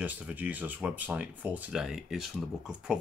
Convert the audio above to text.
Manchester for Jesus website for today is from the book of Proverbs.